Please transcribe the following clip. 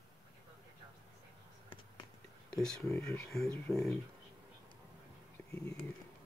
This mission has been.